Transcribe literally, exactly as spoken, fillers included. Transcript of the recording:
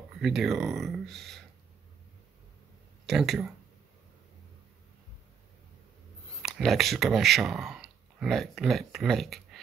Videos. Thank you. Like, subscribe and share. Like, like, like.